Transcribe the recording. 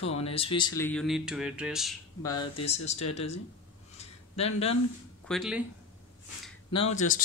Phone especially you need to address by this strategy. Then done quickly. Now just